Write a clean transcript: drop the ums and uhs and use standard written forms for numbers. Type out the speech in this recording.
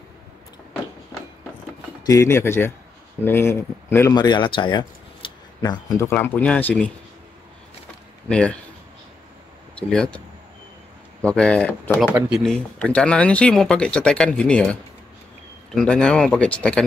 Di ini ya guys ya. Ini lemari alat saya. Nah, untuk lampunya sini. Ini ya. Dilihat. Pakai colokan gini. Rencananya sih mau pakai cetekan gini ya. Rencananya mau pakai cetekan.